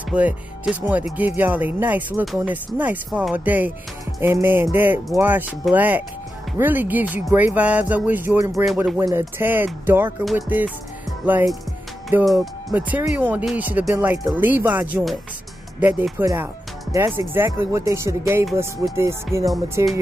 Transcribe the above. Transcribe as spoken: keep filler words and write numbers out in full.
But just wanted to give y'all a nice look on this nice fall day. And man, that wash black really gives you gray vibes. I wish Jordan Brand would have went a tad darker with this. Like, the material on these should have been like the Levi joints that they put out. That's exactly what they should have gave us with this, you know, material.